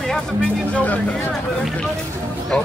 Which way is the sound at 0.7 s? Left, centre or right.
Centre.